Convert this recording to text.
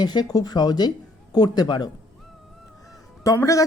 এসে খুব সহজেই করতে পারো। টমেটো গাছ।